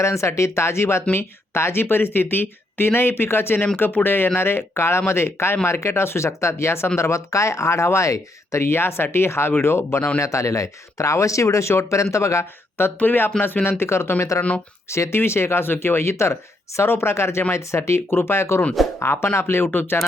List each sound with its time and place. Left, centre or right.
0.0 s speech: left
6.9 s speech: left
10.2 s speech: left
13.0 s speech: left
15.6 s speech: left
18.1 s speech: left
18.9 s speech: left